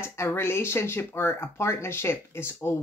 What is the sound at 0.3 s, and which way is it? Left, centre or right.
Speech, left.